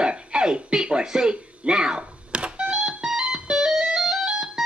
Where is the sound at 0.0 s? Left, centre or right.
Right.